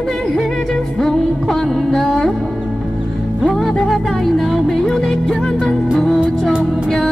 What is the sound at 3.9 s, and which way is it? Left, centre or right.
Music, centre.